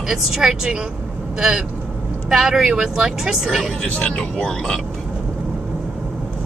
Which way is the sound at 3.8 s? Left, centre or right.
Left.